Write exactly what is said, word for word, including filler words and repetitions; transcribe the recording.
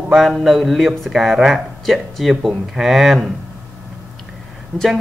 បាននៅលាភសក្ការៈជាក់ជាពុំខាន។ អញ្ចឹង។